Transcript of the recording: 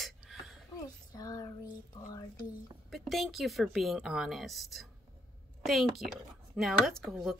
We're sorry, Barbie. But thank you for being honest. Thank you. Now let's go look.